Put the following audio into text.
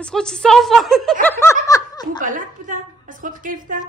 از خود چی صافه. او بلد بوده، از خود گرفته.